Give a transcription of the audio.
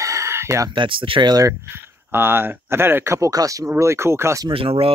Yeah, that's the trailer. I've had a couple really cool customers in a row.